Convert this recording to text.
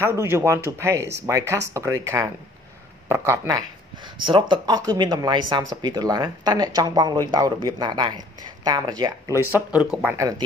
How do you want to pay, by cash or credit card? ប្រាកដណាស់សរុបទាំងអស់គឺមានតម្លៃ32ដុល្លារតើអ្នកចង់បង់លុយដោយរបៀបណាដែរតាមរយៈលុយសុទ្ធឬក៏ប័ណ្ណឥណទាន?